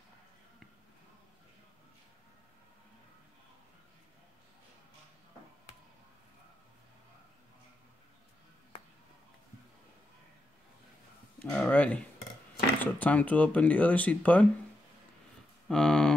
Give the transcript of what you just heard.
Alrighty, so time to open the other seed pod.